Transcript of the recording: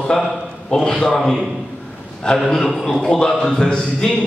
ومحترمين. هاد القضاة الفاسدين.